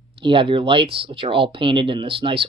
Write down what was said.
You have your lights, which are all painted in this nice